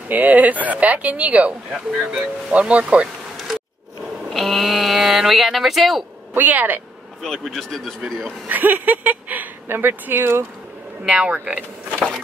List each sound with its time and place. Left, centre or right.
0.1 s speech: right
4.3 s speech: centre
6.3 s speech: right
7.2 s speech: centre
8.5 s speech: right
11.1 s speech: right